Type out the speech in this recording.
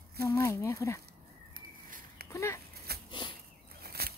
หน่อไม้แม่พุ้นน่ะ พุ้นน่ะ